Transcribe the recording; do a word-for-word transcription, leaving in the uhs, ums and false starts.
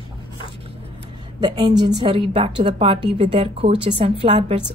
The engines hurried back to the party with their coaches and flatbeds.